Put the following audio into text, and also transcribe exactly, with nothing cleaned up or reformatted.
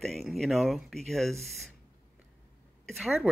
Thing, you know, because it's hard work.